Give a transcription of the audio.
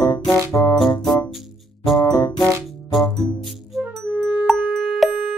(no speech)